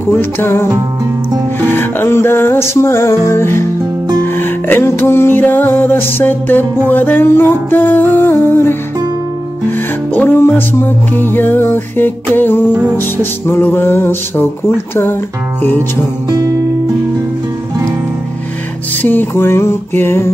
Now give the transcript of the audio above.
Oculta, andas mal, en tu mirada se te puede notar. Por más maquillaje que uses, no lo vas a ocultar. Y yo sigo en pie.